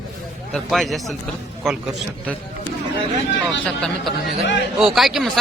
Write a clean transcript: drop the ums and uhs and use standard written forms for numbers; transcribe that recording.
तर पाहिजे असेल तर कॉल करू शकता. पाहू शकता मित्रांनो हे गाय. हो, काय किंमत?